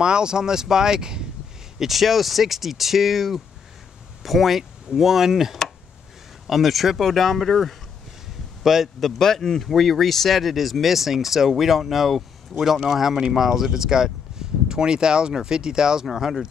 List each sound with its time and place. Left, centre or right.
0.0 s speech: centre
1.8 s speech: centre
8.6 s speech: centre
9.0 s speech: centre
9.7 s speech: centre